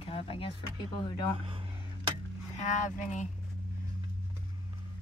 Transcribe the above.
Cup, I guess for people who don't have any.